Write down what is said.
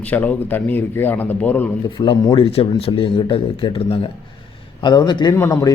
அளவுக்கு தண்ணி இருக்குது, ஆனால் அந்த போர்வெல் வந்து ஃபுல்லாக மூடிடுச்சு அப்படின்னு சொல்லி எங்ககிட்ட கேட்டிருந்தாங்க. அதை வந்து க்ளீன் பண்ண முடியும்.